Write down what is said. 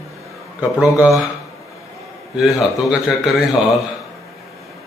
कपड़ों का, ये हाथों का चेक करें हाल।